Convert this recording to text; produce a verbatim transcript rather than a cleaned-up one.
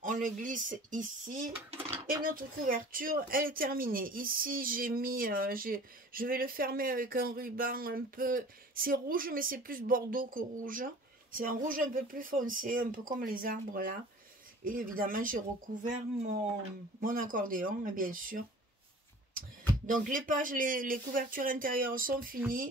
On le glisse ici et notre couverture, elle est terminée. Ici, j'ai mis, euh, je vais le fermer avec un ruban un peu, c'est rouge, mais c'est plus bordeaux que rouge. C'est un rouge un peu plus foncé, un peu comme les arbres là. Et évidemment, j'ai recouvert mon, mon accordéon, bien sûr. Donc, les pages, les, les couvertures intérieures sont finies.